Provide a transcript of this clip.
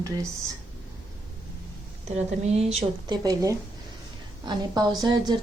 Dress. तर आता मी शोधते पहिले. आणि पावसाळ्यात जर.